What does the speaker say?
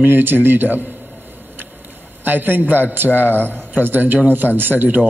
Community leader. I think that President Jonathan said it all.